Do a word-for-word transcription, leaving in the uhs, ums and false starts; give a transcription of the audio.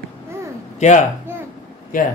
क्या क्या?